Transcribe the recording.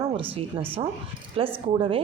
ஒரு ஸ்வீட்னஸும் ப்ளஸ் கூடவே.